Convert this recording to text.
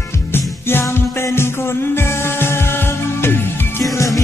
ยังเป็นคนเดิม ที่เริ่ม